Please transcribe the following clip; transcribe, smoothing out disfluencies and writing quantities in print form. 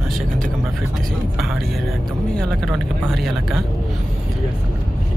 সেখান থেকে আমরা ফিরতেছি। পাহাড়ি একদম এই এলাকাটা অনেক পাহাড়ি এলাকা।